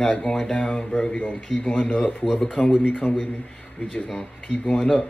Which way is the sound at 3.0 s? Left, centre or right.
Left.